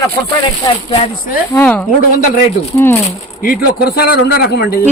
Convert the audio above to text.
కుర్సా saris 300 rate. వీటిలో కురసాల రెండో రకం అండి.